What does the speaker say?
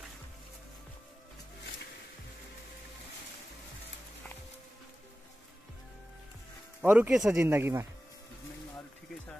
अरू के छ जिन्दगीमा? अरू ठिकै छ।